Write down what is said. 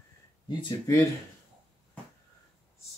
И теперь